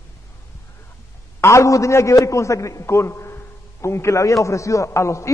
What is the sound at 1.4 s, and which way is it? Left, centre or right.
A man's voice, left.